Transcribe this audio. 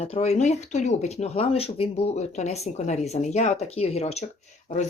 На троє. Ну, як хто любить, ну головне, щоб він був тонесенько нарізаний. Я отакий огірочок.